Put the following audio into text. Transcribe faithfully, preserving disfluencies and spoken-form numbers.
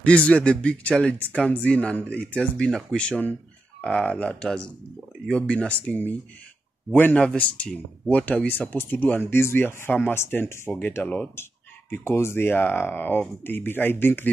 This is where the big challenge comes in, and it has been a question uh, that has you've been asking me. When harvesting, what are we supposed to do? And this is where farmers tend to forget a lot, because they are of the, I think they.